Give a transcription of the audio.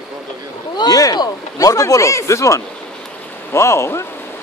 Whoa. Yeah, Marco Polo. This one. Wow.